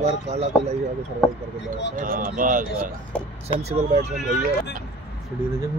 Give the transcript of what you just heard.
बार काला किला ही आके सर्वाइव करके जाता है। हाँ बस बस। सेंसिबल बैट्समैन वही है।